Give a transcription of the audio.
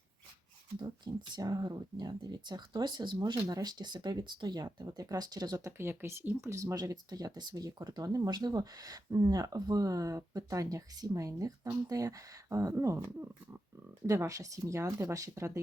До кінця грудня. Дивіться, хтось зможе нарешті себе відстояти. От якраз через отакий якийсь імпульс зможе відстояти свої кордони. Можливо, в питаннях сімейних, там, де, ну, де ваша сім'я, де ваші традиції.